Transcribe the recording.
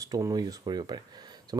ষ্ট'নো use কৰিব পাৰে। চ'।